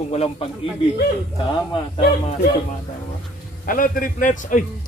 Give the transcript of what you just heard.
Kung walang pag-ibig. Tama, tama, tama, tama. Hello, triplets. Ay,